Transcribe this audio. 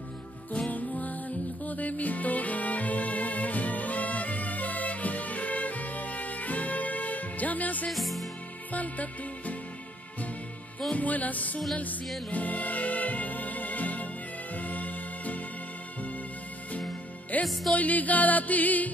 Como algo de mi todo. Ya me haces falta tú, como el azul al cielo. Estoy ligada a ti.